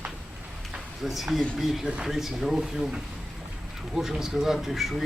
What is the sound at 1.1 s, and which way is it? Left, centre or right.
Speech, centre.